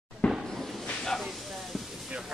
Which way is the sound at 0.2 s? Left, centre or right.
Left.